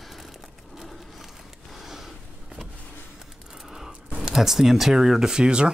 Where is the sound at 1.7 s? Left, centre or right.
Centre.